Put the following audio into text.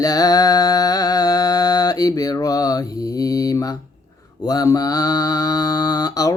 আলা ইব্রাহিমা ওয়ামা।